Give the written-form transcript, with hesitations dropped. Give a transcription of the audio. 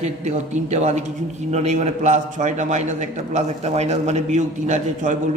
দেখো, তিনটে বাদে কিছু চিহ্ন নেই মানে প্লাস, ছয়টা মাইনাস, একটা প্লাস একটা মাইনাস মানে বিয়োগ, তিন আছে ছয় বলবে।